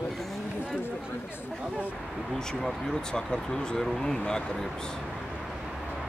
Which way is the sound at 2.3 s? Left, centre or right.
Centre.